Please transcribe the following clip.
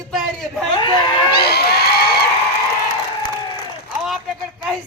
तयारी आहे, भ्यायचं नाही. अहो, आपल्याकडे काहीच.